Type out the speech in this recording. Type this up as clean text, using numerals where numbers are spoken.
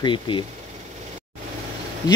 Creepy.